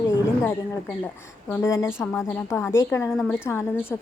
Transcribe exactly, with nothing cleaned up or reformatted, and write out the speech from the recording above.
വെയിലും കാര്യങ്ങളൊക്കെ ഉണ്ട്. അതുകൊണ്ട് തന്നെ സമാധാനം. അപ്പോൾ ആദ്യമൊക്കെയാണെങ്കിൽ നമ്മുടെ ചാനലൊന്ന്.